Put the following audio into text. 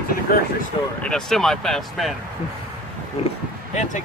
To the grocery store in a semi-fast manner. And take